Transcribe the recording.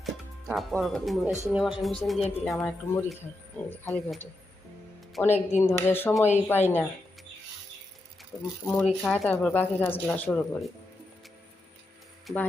কাপড় মেশিনে washing machine দিয়ে দিলে আমার একটু মুড়ি খাই খালি পেটে। অনেক দিন ধরে সময়ই পাই না, মুড়ি খায় তারপর বাকি কাজগুলো শুরু করি।